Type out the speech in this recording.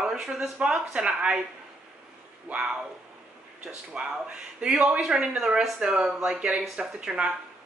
for this box, and wow. Just wow. You always run into the risk, though, of like getting stuff that you're not